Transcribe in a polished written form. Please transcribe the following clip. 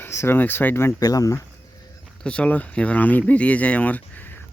সেরকম এক্সাইটমেন্ট পেলাম না। তো চলো এবার আমি বেরিয়ে যাই আমার।